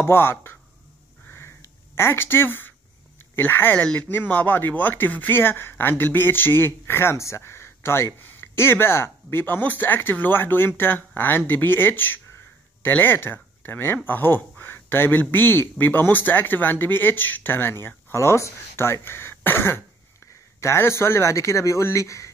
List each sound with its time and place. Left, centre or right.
0.0 s speech: left
2.0 s speech: left
3.8 s speech: centre; by 22.3 s left